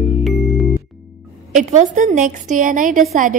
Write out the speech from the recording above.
It was the next day and I decided